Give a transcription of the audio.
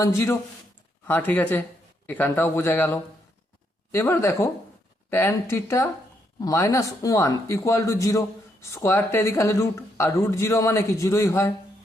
Zero. হ্যাঁ, ঠিক আছে, এখানটাও বোঝা গেল। এবার দেখো, tan theta minus one equal to zero, স্কোয়ারটা এদিকে রুট, আর রুট জিরো মানে কি? জিরোই হয়।